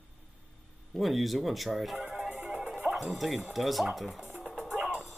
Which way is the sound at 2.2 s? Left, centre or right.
Centre.